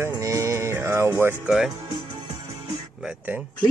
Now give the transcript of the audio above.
Ni voice call button.